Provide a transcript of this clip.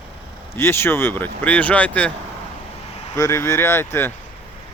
Є що вибрати. Приїжджайте, перевіряйте.